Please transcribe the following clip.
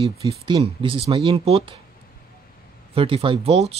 15. This is my input, 35 volts.